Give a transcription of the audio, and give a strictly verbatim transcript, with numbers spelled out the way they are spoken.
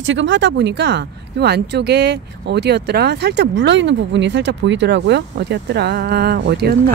지금 하다 보니까 요 안쪽에 어디였더라? 살짝 물러있는 부분이 살짝 보이더라고요. 어디였더라? 어디였나?